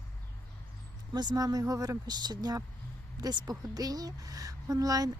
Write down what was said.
Ми з мамою говоримо щодня десь по годині онлайн.